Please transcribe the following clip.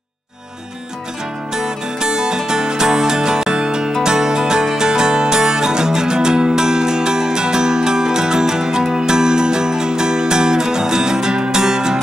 (no speech)